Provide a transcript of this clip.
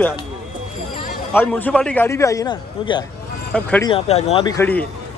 आज म्यूनसिपालिटी गाड़ी भी आई है ना, वो क्या है, सब खड़ी यहाँ पे, आज वहाँ भी खड़ी है।